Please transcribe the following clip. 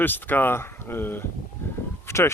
Czystka wcześniej.